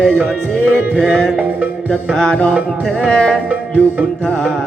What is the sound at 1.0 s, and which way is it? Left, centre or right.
Music, centre.